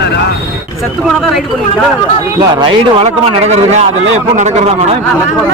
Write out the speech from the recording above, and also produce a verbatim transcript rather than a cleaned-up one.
செத்து போனா தான் ரைடு பண்ணுவீங்களா? இல்ல, ரைடு வழக்கமா நடக்கிறதுங்க. அதெல்லாம் எப்போ நடக்கிறதா மேடம்?